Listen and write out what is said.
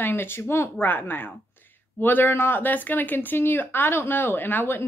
that you want right now. Whether or not that's going to continue, I don't know. And I wouldn't